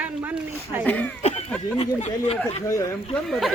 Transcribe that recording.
મન નહીં થાય. આ જિંદગીમાં પહેલી વખત જોયો એમ કેમ બધા.